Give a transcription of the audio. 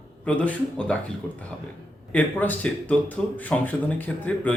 প্রদর্শন ও দাখিল করতে হবে। এরপর আসছে তথ্য সংশোধনের ক্ষেত্রে।